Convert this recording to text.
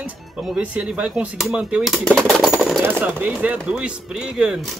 Vamos ver se ele vai conseguir manter o equilíbrio. Dessa vez é do Spriggan.